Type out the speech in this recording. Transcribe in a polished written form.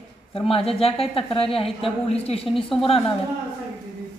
तर माझ्या ज्या काही तक्रारी आहेत त्या पोलीस स्टेशननी समोर आणाव्या.